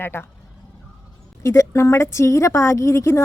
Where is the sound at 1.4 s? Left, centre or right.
Left.